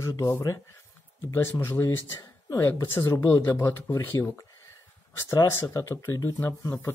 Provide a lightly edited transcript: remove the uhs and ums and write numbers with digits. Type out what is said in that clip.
Добре. І дасть можливість, ну, якби це зробили для багатоповерхівок. З траси, та, тобто йдуть на.